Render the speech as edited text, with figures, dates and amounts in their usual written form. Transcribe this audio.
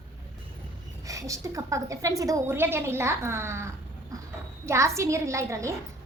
ಎಷ್ಟು ಕಪ್ಪಾಗುತ್ತೆ ಫ್ರೆಂಡ್ಸ್. ಇದು ಉರಿಯೋದೇನು ಇಲ್ಲ, ಜಾಸ್ತಿ ನೀರಿಲ್ಲ ಇದರಲ್ಲಿ.